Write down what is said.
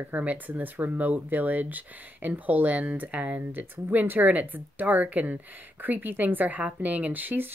Hermits in this remote village in Poland, and it's winter and it's dark and creepy things are happening, and she's